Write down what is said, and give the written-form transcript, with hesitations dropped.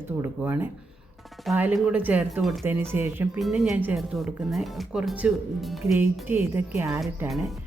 കൊടുക്കുവാണ്. പാലും കൂടെ ചേർത്ത് കൊടുത്തതിന് ശേഷം പിന്നെ ഞാൻ ചേർത്ത് കൊടുക്കുന്ന കുറച്ച് ഗ്രേറ്റ് ചെയ്ത ക്യാരറ്റാണ്.